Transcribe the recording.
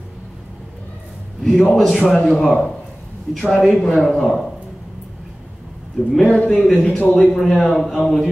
He always tried your heart. He tried Abraham's heart. The mere thing that he told Abraham, I'm going to